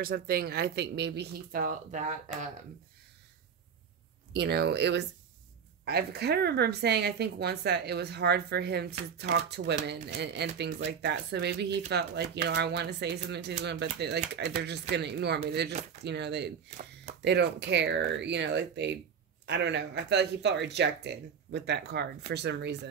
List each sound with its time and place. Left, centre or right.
0.0 s speech: right
4.3 s speech: right